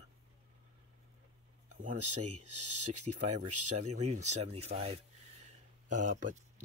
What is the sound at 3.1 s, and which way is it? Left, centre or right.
Speech, right.